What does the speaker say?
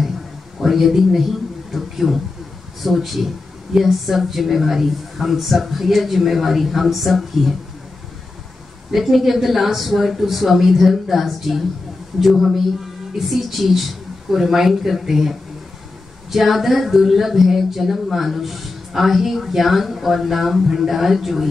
है? और यदि नहीं तो क्यों? सोचिए, यह सब जिम्मेवारी हम सब की है। Let me give the last word to Swami Dharmdas ji, जो हमें इसी चीज को रिमाइंड करते हैं। ज्यादा दुर्लभ है जन्म मानुष, आहे ज्ञान और नाम भंडार जोई।